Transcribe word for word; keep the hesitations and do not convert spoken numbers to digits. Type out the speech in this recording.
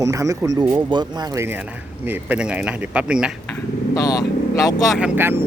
ผมทำให้คุณดูว่า work มากเลยเนี่ยนะ นี่เป็นยังไงนะ เดี๋ยวแป๊บหนึ่งนะ ต่อเราก็ทำการหมุน